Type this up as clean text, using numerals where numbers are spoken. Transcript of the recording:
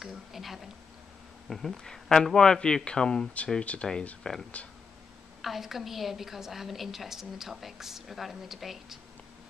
School in Hebburn. And why have you come to today's event? I've come here because I have an interest in the topics regarding the debate.